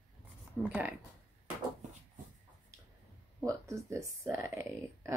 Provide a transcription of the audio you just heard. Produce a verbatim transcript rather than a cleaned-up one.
Okay. What does this say?